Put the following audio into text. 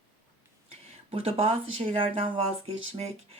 Burada bazı şeylerden vazgeçmek,